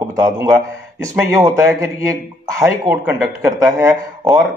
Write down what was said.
बता दूंगा। इसमें यह होता है कि ये high court conduct करता है और।